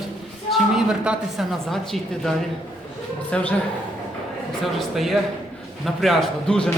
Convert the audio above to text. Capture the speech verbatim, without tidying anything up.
Чи мені вертатися назад, чи йти далі? Бо це вже, це вже стає напряжно, дуже.